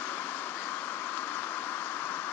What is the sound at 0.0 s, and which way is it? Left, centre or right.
Vehicle, left.